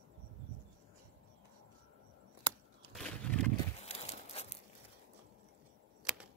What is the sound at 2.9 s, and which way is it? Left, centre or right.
Wild animals, centre.